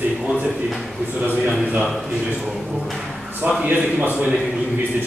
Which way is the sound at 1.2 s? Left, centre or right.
Right.